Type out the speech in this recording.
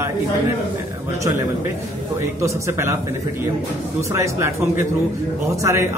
Internet virtual level पे। तो एक तो सबसे पहला बेनिफिट ये हुआ। दूसरा, इस प्लेटफॉर्म के थ्रू बहुत सारे।